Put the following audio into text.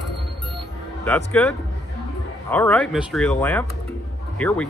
That's good. All right, Mystery of the Lamp. Here we